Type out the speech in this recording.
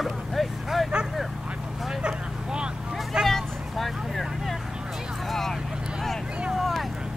Hey, come here. Time, come here.